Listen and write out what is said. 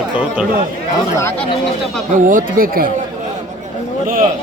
ಓದ್ಬೇಕಾ?